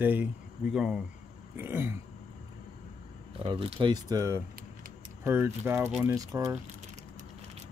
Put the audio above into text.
Today we gonna replace the purge valve on this car.